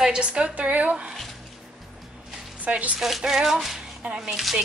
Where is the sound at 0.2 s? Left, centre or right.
Right.